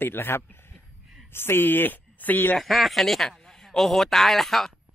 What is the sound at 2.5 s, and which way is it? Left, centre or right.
Speech, centre.